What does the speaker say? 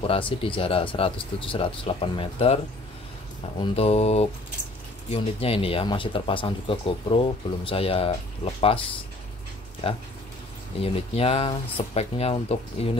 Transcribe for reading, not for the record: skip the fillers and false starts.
Akurasi di jarak 107-108 meter. Nah, untuk unitnya ini ya masih terpasang juga GoPro, belum saya lepas ya. Ini unitnya, speknya untuk unit.